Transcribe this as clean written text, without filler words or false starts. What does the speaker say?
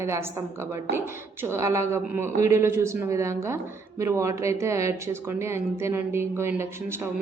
వేస్తాం కాబట్టి. అలాగా వీడియోలో చూసిన విధంగా మీరు వాటర్ అయితే యాడ్ చేసుకోండి. అంతేనండి. ఇంకో ఇండక్షన్ స్టవ్.